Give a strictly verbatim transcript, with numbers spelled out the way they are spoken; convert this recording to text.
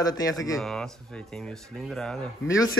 Tem essa aqui? Nossa, velho, tem mil cilindrada. Mil.